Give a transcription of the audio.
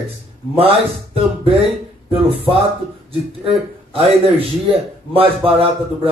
Mas também pelo fato de ter a energia mais barata do Brasil.